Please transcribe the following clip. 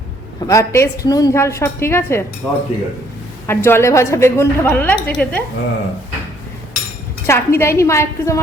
আর test, নুন ঝাল সব ঠিক আছে? সব ঠিক আছে। আর জলে ভাজা বেগুনটা ভালো লাগছে খেতে? হ্যাঁ। চাটনি দেয়নি মা একটু তোমার?